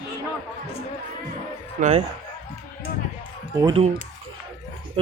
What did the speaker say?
ไหน โอ้ยดู